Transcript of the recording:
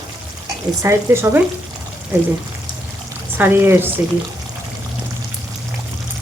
এই সাইড দিয়ে সবে এই যে ছাড়িয়ে এসছে কি।